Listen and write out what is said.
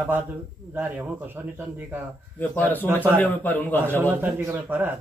हैदराबाद जा रहे हैं, उनको सोने चांदी का व्यापार, सोने चांदी का व्यापार उनका। सोना चांदी का व्यापार है।